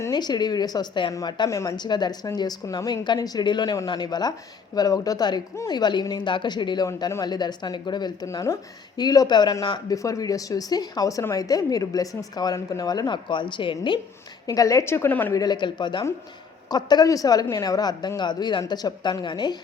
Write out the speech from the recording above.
అన్ని షిరిడి వీడియోస్ వస్తాయి అన్నమాట. మేము మంచిగా దర్శనం చేసుకున్నాము. ఇంకా నేను షిరిడీలోనే ఉన్నాను. ఇవాళ 1వ తారీఖు, ఇవాళ ఈవినింగ్ దాకా షిరిడీలో ఉంటాను. మళ్ళీ దర్శనానికి కూడా వెళ్తున్నాను. ఈలోపు ఎవరన్నా బిఫోర్ వీడియోస్ చూసి అవసరమైతే మీరు బ్లెస్సింగ్స్ కావాలనుకునే వాళ్ళు నాకు కాల్ చేయండి. ఇంకా లేట్ చేయకుండా మన వీడియోలోకి వెళ్ళిపోదాం. కొత్తగా చూసే వాళ్ళకి నేను ఎవరో అర్థం కాదు, ఇదంతా చెప్తాను. కానీ.